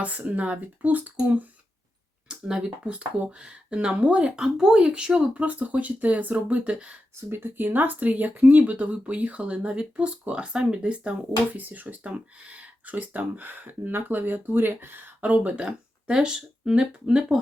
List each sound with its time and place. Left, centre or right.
0.0 s speech: right
2.2 s speech: centre
5.4 s speech: right
7.2 s speech: right
11.5 s speech: right
15.2 s speech: right